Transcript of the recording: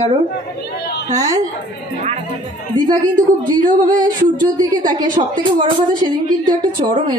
হ্যাঁ, দীপা কিন্তু খুব দৃঢ়ভাবে সূর্যের দিকে তাকিয়ে, সব থেকে বড় কথা সেদিন কিন্তু একটা চরম।